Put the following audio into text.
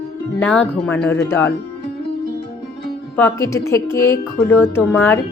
না ঘুমানোর দল। পকেট থেকে খুলো তোমার।